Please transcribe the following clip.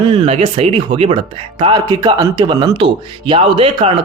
ಸಣ್ಣಗೆ ಸೈಡಿಗೆ ಹೋಗಿ ಬಿಡುತ್ತೆ. ತಾರ್ಕಿಕ ಅಂತ್ಯವನ್ನಂತೂ ಯಾವುದೇ ಕಾರಣಕ್ಕೂ.